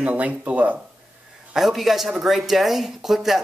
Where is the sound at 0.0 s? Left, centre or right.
Centre.